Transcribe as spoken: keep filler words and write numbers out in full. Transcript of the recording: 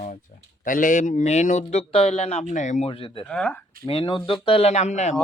আচ্ছা, তাহলে মেইন উদ্যোক্তা হইলেন আপনি এই মসজিদের? হ্যাঁ। মেইন উদ্যোক্তা হইলেন আপনি।